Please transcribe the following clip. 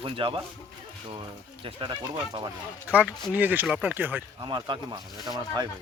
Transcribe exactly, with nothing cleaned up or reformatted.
এখন যাবা তো চেষ্টাটা করবো পাওয়ার জন্য। কার নিয়ে গেছিল? আপনার কে হয়? আমার কাকিমা হবে, এটা আমার ভাই হয়।